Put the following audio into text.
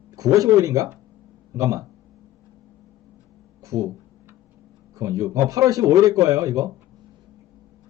9월 15일인가? 잠깐만. 9. 그건 6. 8월 15일일 거예요, 이거.